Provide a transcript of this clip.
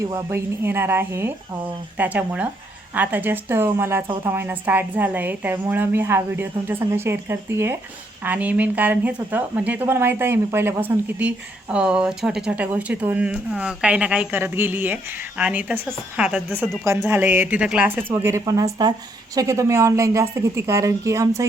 किंवा बहीण येणार आहे. त्याच्यामुळं आता जस्ट मला चौथा महिना स्टार्ट झाला आहे, त्यामुळं मी हा व्हिडिओ तुमच्यासंग शेअर करते आहे. आणि मेन कारण हेच होतं, म्हणजे तुम्हाला माहीत आहे मी पहिल्यापासून किती छोट्या छोट्या गोष्टीतून काही ना काही करत गेली आहे. आणि तसंच आता जसं दुकान झालं आहे, तिथं क्लासेस वगैरे पण असतात. शक्यतो मी ऑनलाईन जास्त घेते, कारण की आमचं.